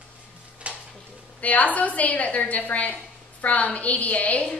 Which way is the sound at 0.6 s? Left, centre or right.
Right.